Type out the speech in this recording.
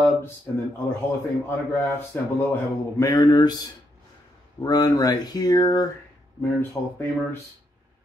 And then other Hall of Fame autographs. Down below, I have a little Mariners run right here. Mariners Hall of Famers.